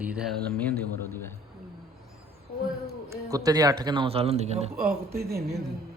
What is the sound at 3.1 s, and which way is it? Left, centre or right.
Speech, centre.